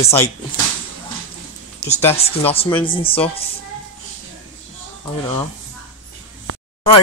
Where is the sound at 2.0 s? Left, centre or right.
Centre.